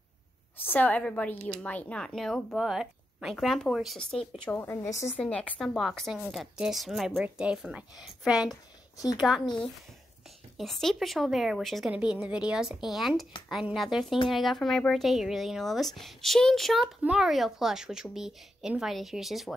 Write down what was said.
So everybody, you might not know, but my grandpa works at State Patrol, and this is the next unboxing. I got this for my birthday from my friend. He got me a State Patrol bear, which is going to be in the videos, and another thing that I got for my birthday, you're really going to love this, Chain Chomp Mario plush, which will be invited. Here's his voice.